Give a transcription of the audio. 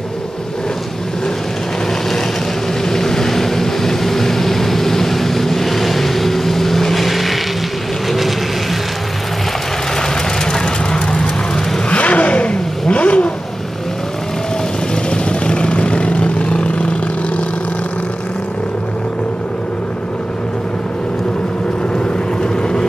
(no speech)